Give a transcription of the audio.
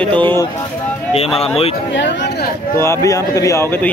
तो ये हमारा मोहित, तो आप भी यहाँ पे कभी आओगे तो।